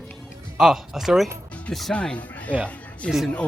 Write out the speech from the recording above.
아, sorry. The sign is an